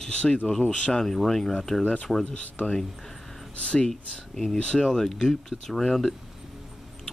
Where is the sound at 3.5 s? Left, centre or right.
Left.